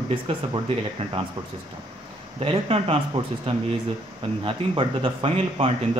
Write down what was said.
Discuss about the electron transport system. The electron transport system is nothing but the final point in the